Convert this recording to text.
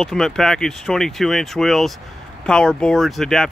Ultimate package, 22-inch wheels, power boards, adaptive.